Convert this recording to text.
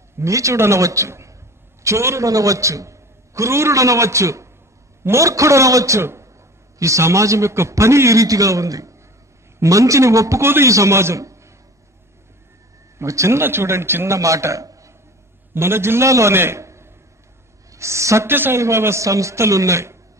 నీచుడనవచ్చు, చోరుడనవచ్చు, క్రూరుడనవచ్చు, మూర్ఖుడనవచ్చు. ఈ సమాజం యొక్క పని ఈ రీతిగా ఉంది. మంచిని ఒప్పుకోదు ఈ సమాజం. ఒక చిన్న చూడండి, చిన్న మాట. మన జిల్లాలోనే సత్యసాయిబాబా సంస్థలున్నాయి.